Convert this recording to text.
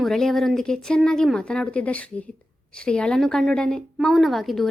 ಮುರಳಿಯವರೊಂದಿಗೆ ಚೆನ್ನಾಗಿ ಮಾತನಾಡುತ್ತಿದ್ದ ಶ್ರೀಹಿತ್ ಶ್ರೇಯಾಳನ್ನು ಕಂಡೊಡನೆ ಮೌನವಾಗಿ ದೂರ.